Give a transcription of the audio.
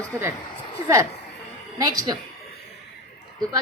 వస్తున్నాడు sir. Next.